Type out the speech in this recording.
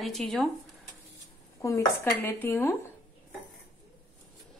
चीज़ों को मिक्स कर लेती हूँ।